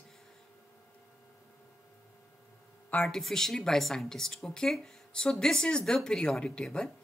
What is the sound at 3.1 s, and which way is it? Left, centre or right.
Speech, centre.